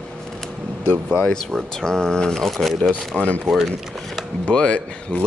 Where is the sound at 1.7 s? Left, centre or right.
Centre.